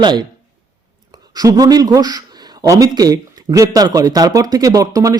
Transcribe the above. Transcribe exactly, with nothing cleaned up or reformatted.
শুভ্রনীল ঘোষ অমিতকে গ্রেপ্তার করে। তারপর থেকে বর্তমানে।